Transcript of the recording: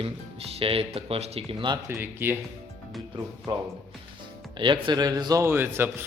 Ще й також ті кімнати, в які йдуть трубопроводи. А як це реалізовується? По